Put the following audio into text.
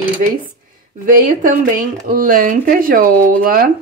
Veio também lantejoula.